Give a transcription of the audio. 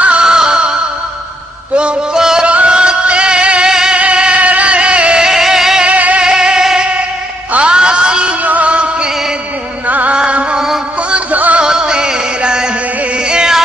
को रोते रहे, आसियों के गुनाहों को धोते रहे।